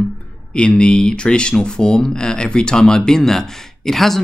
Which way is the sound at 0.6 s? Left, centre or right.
Left.